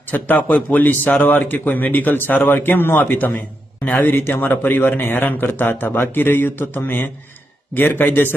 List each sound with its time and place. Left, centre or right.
0.1 s a man's voice: left